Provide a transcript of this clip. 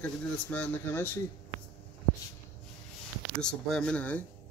جديدة اسمها ناكاماشي، دي صباية منها اهي.